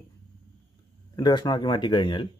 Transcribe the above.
രണ്ട് കഷ്ണമാക്കി മാറ്റിക്കഴിഞ്ഞാൽ.